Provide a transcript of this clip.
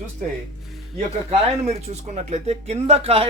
చూస్తే ఈ యొక్క కాయను మీరు చూసుకున్నట్లయితే కింద కాయ.